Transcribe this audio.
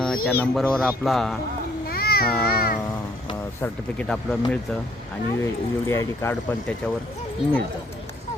त्या नंबरवर आपला सर्टिफिकेट आपलं मिळतं आणि UDID card पण त्याच्यावर मिळतं.